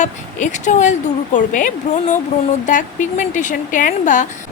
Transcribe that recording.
Extra oil দূর করবে, ব্রণ, ব্রণর দাগ, পিগমেন্টেশন, ট্যান বা।